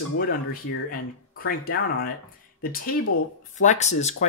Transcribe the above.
Of wood under here and crank down on it, the table flexes quite